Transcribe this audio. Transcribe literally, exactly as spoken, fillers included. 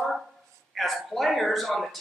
As players on the